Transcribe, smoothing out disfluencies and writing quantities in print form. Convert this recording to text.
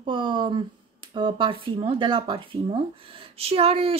Parfimo, de la Parfimo, și are